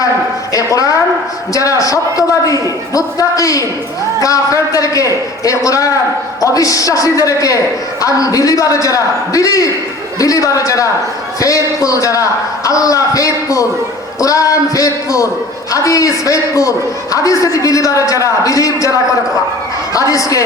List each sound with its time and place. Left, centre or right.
0.5 s a man's voice: left